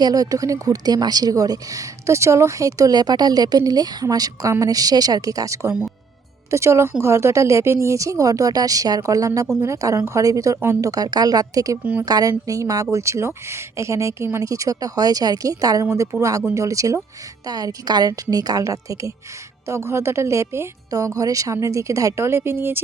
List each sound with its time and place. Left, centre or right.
0.0 s a woman's voice: right
4.0 s a woman's voice: right
6.5 s a woman's voice: right
11.8 s a woman's voice: right
12.0 s a woman's voice: right
17.4 s a woman's voice: right
19.6 s speech: right
20.9 s a woman's voice: right